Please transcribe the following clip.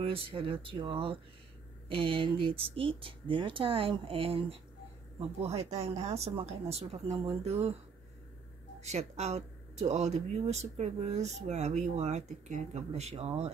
Hello to you all. And let's eat dinner time. And mabuhay tayong lahat sa mga sulok ng mundo. Shout out to all the viewers, subscribers, wherever you are. Take care. God bless you all.